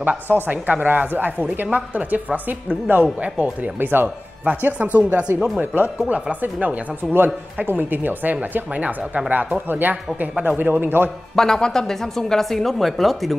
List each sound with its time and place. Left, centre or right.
0.3 s a woman's voice: right
11.3 s a woman's voice: centre